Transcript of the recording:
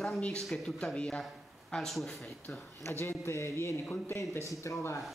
Gran mix che tuttavia ha il suo effetto. La gente viene contenta e si trova.